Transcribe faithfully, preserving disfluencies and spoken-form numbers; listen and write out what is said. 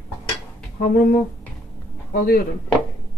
Hamurumu alıyorum.